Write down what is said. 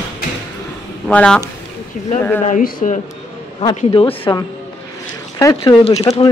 Voilà. Petit vlog Emmaüs rapidos. En fait, j'ai pas trop.